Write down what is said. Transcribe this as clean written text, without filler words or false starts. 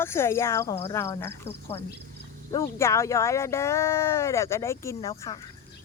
มะเขือยาวของเรานะทุกคน ลูกยาวย้อยแล้วเด้อเดี๋ยวก็ได้กินแล้วค่ะ